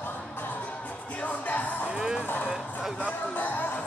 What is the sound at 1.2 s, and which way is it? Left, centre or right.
Music, left.